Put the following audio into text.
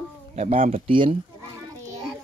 ដែលបានប្រទាន។